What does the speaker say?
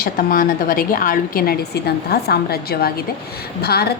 ಶತಮಾನದವರೆಗೆ ಆಳ್ವಿಕೆ ನಡೆಸಿದಂತಹ ಸಾಮ್ರಾಜ್ಯವಾಗಿದೆ. ಭಾರತ.